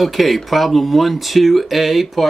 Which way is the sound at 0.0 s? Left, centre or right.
Centre.